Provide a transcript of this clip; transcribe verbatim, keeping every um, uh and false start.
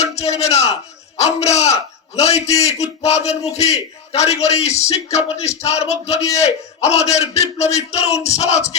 চলবে না। আমরা নৈতিক উৎপাদনমুখী কারিগরি শিক্ষা প্রতিষ্ঠার মধ্য দিয়ে আমাদের বিপ্লবী তরুণ সমাজকে।